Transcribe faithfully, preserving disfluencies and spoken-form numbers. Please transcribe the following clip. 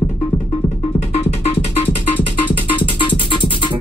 (no speech)